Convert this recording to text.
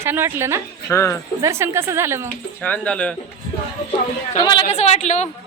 छान वाटलं ना? दर्शन कसं झालं मग? छान झालं. तुम्हाला कसं वाटलं हो?